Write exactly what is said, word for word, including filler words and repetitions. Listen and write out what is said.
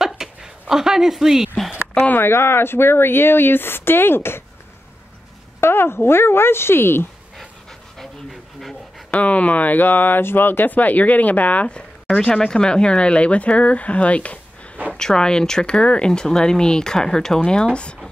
Like, honestly. Oh my gosh, where were you? You stink. Oh, where was she? Oh my gosh. Well, guess what? You're getting a bath. Every time I come out here and I lay with her, I like try and trick her into letting me cut her toenails.